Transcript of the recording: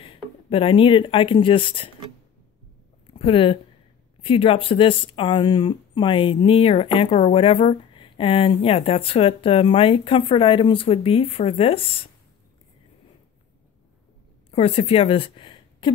But I need it, I can just put a few drops of this on my knee or ankle or whatever. And yeah, that's what my comfort items would be for this. Of course, if you have a could